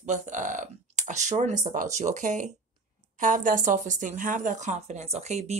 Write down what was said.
a sureness about you, okay? Have that self-esteem, have that confidence, okay? Be